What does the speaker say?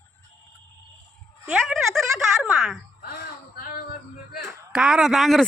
என்கிட்ட வெத்தலாம் காருமா? காரம் தாங்குற.